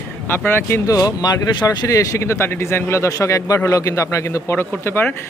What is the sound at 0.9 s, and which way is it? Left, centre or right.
A man's voice, left.